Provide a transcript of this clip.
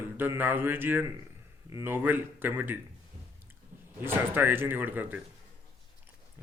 The Norwegian Nobel committee ही संस्था याची निवड करते.